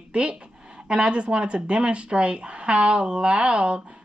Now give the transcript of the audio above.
Thick, and I just wanted to demonstrate how loud